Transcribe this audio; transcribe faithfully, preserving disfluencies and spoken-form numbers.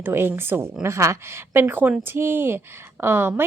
ตัวเองสูงนะคะ เป็นคนที่เอ่อไม่